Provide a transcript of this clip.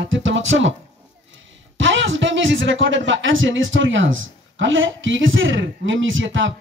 23. Tyre's demise is recorded by ancient historians. Kale kikisir ng'emisietab.